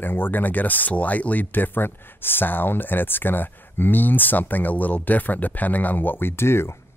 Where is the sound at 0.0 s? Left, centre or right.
Left.